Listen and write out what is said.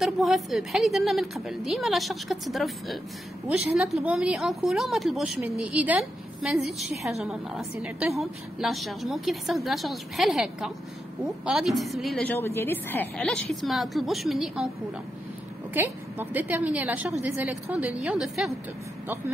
نضربوها في E بحال اللي درنا من قبل، ديما la charge كتضرب في E. واش هنا طلبوا مني en coulomb؟ ما طلبوش مني، إذا ما نزيدش شي حاجة من راسي، نعطيهم la charge. ممكن حتى la charge بحال هكا وغادي تحسب لي الجواب ديالي صحيح. علاش؟ حيت ما طلبوش مني en coulomb. OK, donc déterminer la charge des électrons de l'ion de fer 2. Donc.